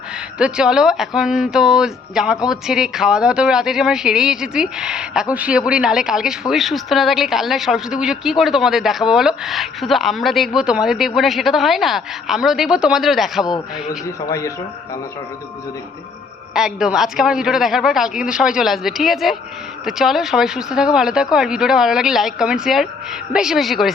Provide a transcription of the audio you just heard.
তো চলো, এখন তো জামা কাপড় ছেড়ে খাওয়া দাওয়া তো রাতে আমরা সেরেই এসেছি, এখন শুয়ে পড়ি, নালে কালকে শরীর সুস্থ না থাকলে কাল না সরস্বতী পুজো কী করে তোমাদের দেখাবো বলো? শুধু আমরা দেখবো তোমাদের দেখবো না, সেটা তো হয় না, আমরাও দেখবো তোমাদেরও দেখাবো। তাই বলছি সবাই এসো কালনা সরস্বতী পুজো দেখতে। একদম, আজকে আমার ভিডিওটা দেখার পর কালকে কিন্তু সবাই চলে আসবে, ঠিক আছে? তো চলো সবাই সুস্থ থাকো, ভালো থাকো, আর ভিডিওটা ভালো লাগলে like comment share বেশি বেশি করে।